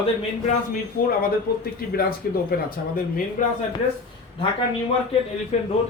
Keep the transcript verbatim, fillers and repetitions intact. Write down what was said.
আমাদের main branch Mirpur, আমাদের প্রত্যেকটি ব্রাঞ্চ কিন্তু ওপেন আছে। আমাদের main branch address Dhaka new market, elephant road.